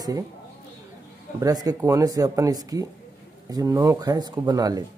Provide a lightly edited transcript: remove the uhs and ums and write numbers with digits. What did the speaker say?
से ब्रश के कोने से अपन इसकी जो नोक है इसको बना लेते।